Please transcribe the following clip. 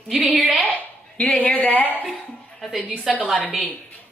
You didn't hear that? You didn't hear that? I said you suck a lot of dick.